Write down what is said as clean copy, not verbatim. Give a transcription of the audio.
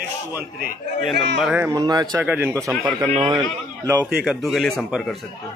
213। ये नंबर है मुन्ना अच्छा का, जिनको संपर्क करना हो लौकी कद्दू के लिए संपर्क कर सकते हो।